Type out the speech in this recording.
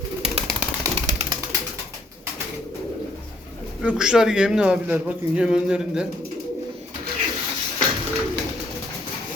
Ve kuşlar yemli abiler. Bakın yem önlerinde.